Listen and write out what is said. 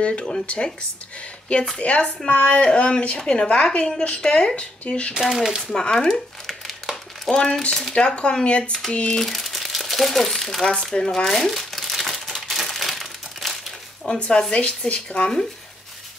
Bild und Text. Jetzt erstmal, ich habe hier eine Waage hingestellt, die stellen wir jetzt mal an. Und da kommen jetzt die Kokosraspeln rein. Und zwar 60 Gramm.